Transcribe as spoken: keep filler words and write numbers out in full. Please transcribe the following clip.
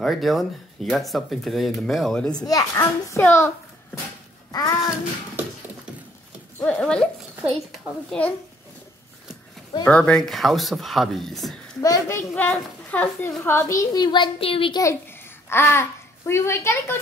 All right, Dylan, you got something today in the mail. What is it? Yeah, um, so, um, what, what is this place called again? What Burbank House of Hobbies. Burbank House of Hobbies. We went to because, uh, we were gonna go